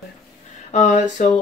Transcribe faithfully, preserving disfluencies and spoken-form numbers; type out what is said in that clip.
Uh, so.